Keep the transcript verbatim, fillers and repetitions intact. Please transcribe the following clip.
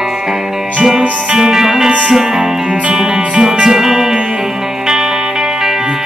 Just my song towards your domain. You